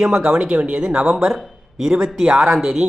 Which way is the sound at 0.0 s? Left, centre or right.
Centre.